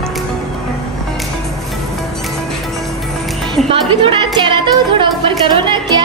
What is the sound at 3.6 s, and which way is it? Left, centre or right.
Speech, centre.